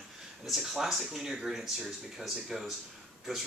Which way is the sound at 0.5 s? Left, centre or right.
Centre.